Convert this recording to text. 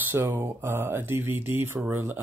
Also, a DVD for